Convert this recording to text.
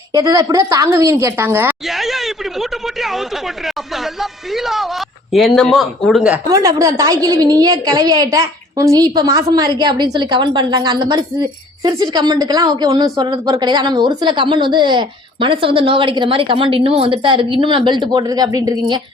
எதுதான் இப்படிதான் தாங்குவீங்கன்னு கேட்டாங்க. இப்படி மூட்டை மூட்டையா அவுத்து போட்டுற? என்னமோ விடுங்க. கமெண்ட் அப்படிதான், தாய் கிழவி நீயே கிளவி ஆயிட்ட, நீ இப்ப மாசமா இருக்கே அப்படின்னு சொல்லி கமெண்ட் பண்றாங்க. அந்த மாதிரி சிரிச்சிட்டு கமெண்ட்டுக்கெல்லாம் ஓகே, ஒன்றும் சொல்றது போறது கிடையாது. ஆனா ஒரு சில கமெண்ட் வந்து மனசை வந்து நோகடிக்கிற மாதிரி கமெண்ட் இன்னமும் வந்துட்டு தான் இருக்கு. இன்னும் நான் பெல்ட் போட்டிருக்கேன் அப்படின்னு இருக்கீங்க.